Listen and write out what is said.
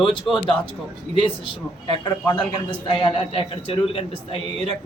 దోచుకో దాచుకో, ఇదే సిస్టమ్. ఎక్కడ కొండలు కనిపిస్తాయా, లేకపోతే ఎక్కడ చెరువులు కనిపిస్తాయి, ఏ రకంగా.